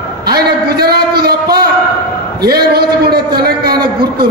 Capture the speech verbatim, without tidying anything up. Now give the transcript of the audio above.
ఆయన గుజరాత్ తప్ప ఏ రోజు కూడా తెలంగాణ గుర్తు.